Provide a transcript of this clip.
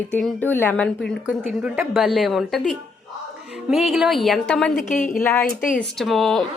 తింటూ లెమన్ పిండుకుని తింటుంటే భలే ఉంటుంది. మీలో ఎంతమందికి ఇలా అయితే ఇష్టమో?